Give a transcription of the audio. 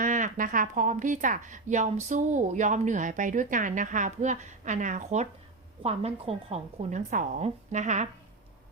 ากนะคะ พร้อมที่จะยอมสู้ยอมเหนื่อยไปด้วยกันนะคะ เพื่ออนาคตความมั่นคงของคุณทั้งสองนะคะ